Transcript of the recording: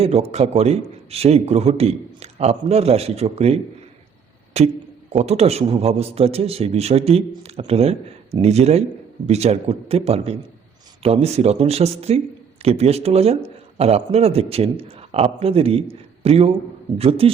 রক্ষা করে সেই গ্রহটি আপনার রাশিচক্রে ঠিক কতটা শুভ ভাবস্থ আছে সেই বিষয়টি আপনারা নিজেরাই বিচার করতে পারবেন। তো আমি শ্রী রতন শাস্ত্রী, কেপি অ্যাস্ট্রোলজার, আর আপনারা দেখছেন আপনাদেরই প্রিয় জ্যোতিষ।